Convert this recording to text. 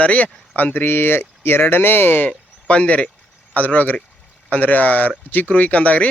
ರೀ ಅಂತ್ರಿ ಎರಡನೇ ಪಂದ್ಯ ರೀ ಅದ್ರೊಳಗೆ ರೀ. ಅಂದ್ರೆ ಚಿಕ್ಕ ರುಯಿಕ್ ಅಂದಾಗ ರೀ.